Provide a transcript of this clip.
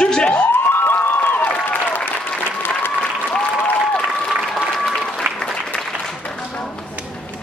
Succes!